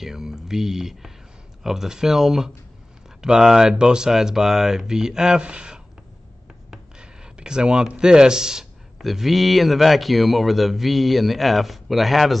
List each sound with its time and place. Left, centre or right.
0.0 s speech: centre
6.7 s a sound: centre
8.9 s a man's voice: centre